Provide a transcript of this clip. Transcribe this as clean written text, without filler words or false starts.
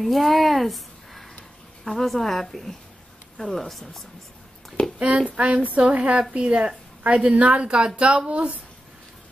Yes! I was so happy. I love Tsum Tsums. And I am so happy that I did not got doubles.